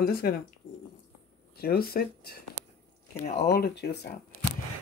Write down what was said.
I'm just gonna juice it, getting all the juice out.